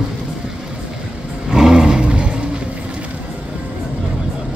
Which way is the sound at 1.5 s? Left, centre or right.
Centre.